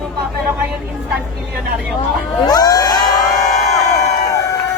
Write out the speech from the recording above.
Pa, pero ngayon instant milyonaryo ka.